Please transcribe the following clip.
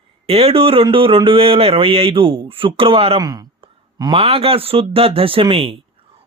7/2/2025 శుక్రవారం, మాఘ శుద్ధ దశమి.